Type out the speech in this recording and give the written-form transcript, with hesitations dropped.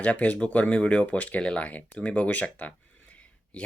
माझ्या फेसबुकवर मी video post केलेला आहे, तुम्ही बघू शकता.